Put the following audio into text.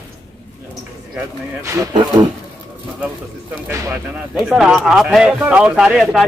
शिकायत नहीं है, मतलब तो सिस्टम का ही पार्ट है ना। नहीं सर, आप है और सारे अधिकारी।